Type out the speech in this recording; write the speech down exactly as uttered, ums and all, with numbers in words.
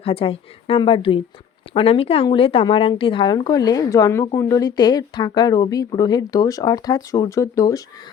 যায়। নাম্বার দুই, অনামিকা আঙুলে তামার আংটি ধারণ করলে জন্মকুণ্ডলিতে থাকা রবি গ্রহের দোষ অর্থাৎ সূর্যের দোষ।